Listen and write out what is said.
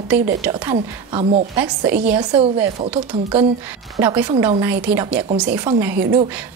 Tiêu để trở thành một bác sĩ giáo sư về phẫu thuật thần kinh. Đọc cái phần đầu này thì độc giả cũng sẽ phần nào hiểu được.